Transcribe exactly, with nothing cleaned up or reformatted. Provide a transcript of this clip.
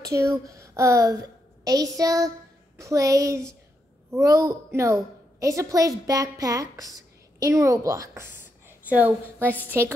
Two of Asa plays Ro no Asa plays backpacks in Roblox. So let's take